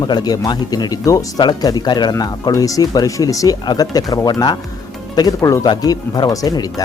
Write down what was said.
ಮಾಹಿತಿ ನೀಡಿದ್ದು, ಸ್ಥಳಕ್ಕೆ ಅಧಿಕಾರಿಗಳನ್ನು ಕಳುಹಿಸಿ ಪರಿಶೀಲಿಸಿ ಅಗತ್ಯ ಕ್ರಮವನ್ನು ತೆಗೆದುಕೊಳ್ಳುವುದಾಗಿ ಭರವಸೆ ನೀಡಿದ್ದಾರೆ.